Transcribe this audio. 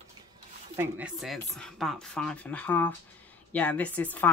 I think this is about 5.5. Yeah, this is